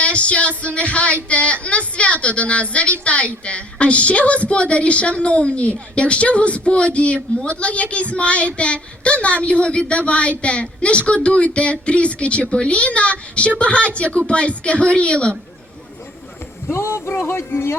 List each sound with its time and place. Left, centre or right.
0.0 s a woman's voice: centre
16.6 s speech: left